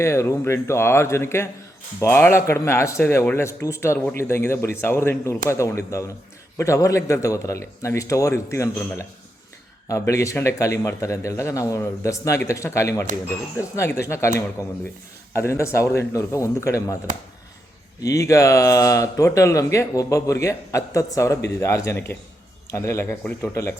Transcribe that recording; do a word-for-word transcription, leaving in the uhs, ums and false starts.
Room rent ಆರು ಜನಕ್ಕೆ ಭಾಳ ಕಡಿಮೆ. ಆಶ್ಚರ್ಯ, ಒಳ್ಳೆ two star hotel ಇದ್ದಂಗಿದೆ. ಬರೀ ಸಾವಿರದ ಎಂಟುನೂರು ರೂಪಾಯಿ ತೊಗೊಂಡಿದ್ದ ಅವನು. ಬಟ್ ಅವರ್ ಲೆಕ್ಕದಲ್ಲಿ ತಗೋತಾರೆ ಅಲ್ಲಿ, ನಾವು ಇಷ್ಟು ಅವರ್ ಇರ್ತೀವಿ ಅನ್ನೋದ್ರ ಮೇಲೆ. ಆ, ಬೆಳಗ್ಗೆ ಎಷ್ಟು ಗಂಟೆಗೆ ಖಾಲಿ ಮಾಡ್ತಾರೆ ಅಂತ ಹೇಳಿದಾಗ, ನಾವು ದರ್ಶನ ಆಗಿದ ತಕ್ಷಣ ಖಾಲಿ ಮಾಡ್ತೀವಿ ಅಂತ ಹೇಳಿ, ದರ್ಶನ ಆಗಿದ ತಕ್ಷಣ ಖಾಲಿ ಮಾಡ್ಕೊಂಬಂದ್ವಿ. ಅದರಿಂದ ಸಾವಿರದ ಎಂಟುನೂರು ರೂಪಾಯಿ ಒಂದು ಕಡೆ ಮಾತ್ರ. ಈಗ ಟೋಟಲ್ ನಮಗೆ ಒಬ್ಬೊಬ್ಬರಿಗೆ ಹತ್ತತ್ತು ಸಾವಿರ ಬಿದ್ದಿದೆ ಆರು ಜನಕ್ಕೆ. ಅಂದರೆ ಲೆಕ್ಕ ಕೊಡಿ ಟೋಟಲ್.